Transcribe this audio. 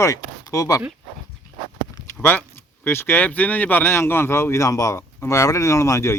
Super. അപ്പം fish KFC എന്ന് പറഞ്ഞാൽ ഞങ്ങൾക്ക് മനസ്സിലാവും ഈ സംഭവം. അപ്പോൾ എവിടെ നിങ്ങൾ വാങ്ങിച്ചു കഴിക്കും.